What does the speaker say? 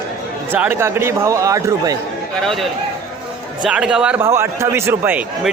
जाड काकडी भाव 8 रुपये. जाड गवार भाव 28 रुपये.